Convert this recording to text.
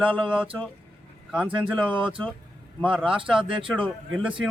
జిల్లాలో కావచ్చు, కాన్స్టిట్యున్సీలో కావచ్చు, మా రాష్ట్ర అధ్యక్షుడు గెల్లు.